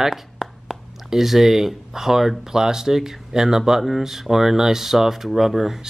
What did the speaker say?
Back is a hard plastic and the buttons are a nice soft rubber.